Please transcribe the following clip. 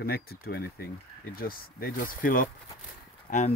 Connected to anything. They just fill up, and